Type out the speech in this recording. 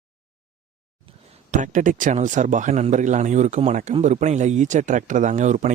Tractor Tech channel சார்பாக நண்பர்கள் அனைவருக்கும் வணக்கம். விற்பனையில் ஈச்சர் டிராக்டர் தாங்க விற்பனை.